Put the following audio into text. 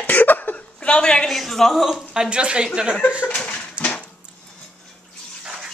Because I don't think I can eat this all. I just ate dinner.